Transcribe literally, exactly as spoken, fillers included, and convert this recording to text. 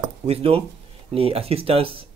Wisdom, ni assistant.